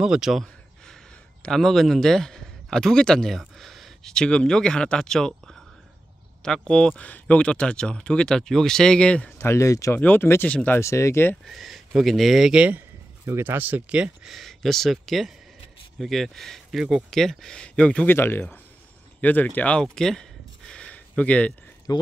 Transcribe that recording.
먹었죠. 따먹었는데, 두 개 땄네요. 지금 여기 하나 땄죠. 땄고 여기 또 땄죠. 두 개 땄죠. 여기 세 개 달려있죠. 요것도 며칠 있으면 따요. 세 개, 여기 네 개, 여기 다섯 개, 여섯 개, 여기 일곱 개, 여기 두 개 달려요. 여덟 개, 아홉 개, 여기.